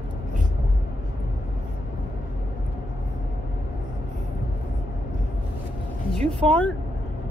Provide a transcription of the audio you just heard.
Did you fart?